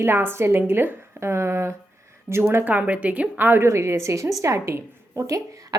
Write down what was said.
Last അല്ലെങ്കിൽ ജൂണൊക്കെ ആകുമ്പോഴത്തേക്കും ആ ഒരു റിയലൈസേഷൻ സ്റ്റാർട്ട് ചെയ്യും. ഓക്കെ.